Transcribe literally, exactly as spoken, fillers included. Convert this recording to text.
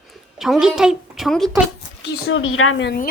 전기 타입 전기 타입 기술이라면요.